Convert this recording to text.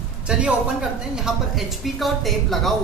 चलिए ओपन करते हैं। यहाँ पर HP का टेप लगा हुआ।